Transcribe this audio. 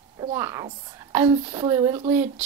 Yes. I'm fluently.